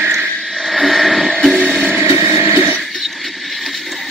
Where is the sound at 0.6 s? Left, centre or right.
Centre.